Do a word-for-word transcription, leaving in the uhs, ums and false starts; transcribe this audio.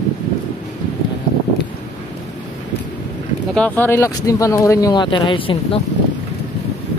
Nakaka-relax din panoorin yung water hyacinth, no?